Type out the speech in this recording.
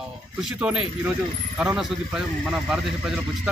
కృషితోనే ఈరోజు కరోనా సూది మన భారతదేశ ప్రజలకు ఉచితంగా.